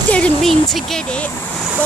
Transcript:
Didn't mean to get it.